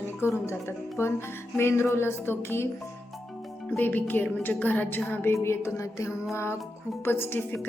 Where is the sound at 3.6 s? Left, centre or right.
Left.